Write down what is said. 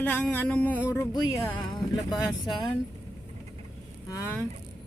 Ang ano mo, uruboy ah, labasan. Ha?